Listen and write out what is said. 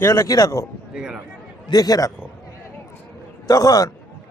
এগুলো কি রাখো? দেখে রাখো। তখন।